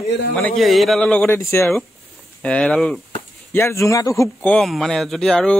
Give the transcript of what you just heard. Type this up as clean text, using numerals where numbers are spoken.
মানে কি এইডালৰ লগতে দিছে আৰু এডাল। ইয়াৰ জোঙাটো খুব কম, মানে যদি আৰু।